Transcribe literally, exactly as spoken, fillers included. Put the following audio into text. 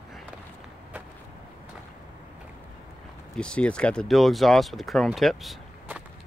You see it's got the dual exhaust with the chrome tips.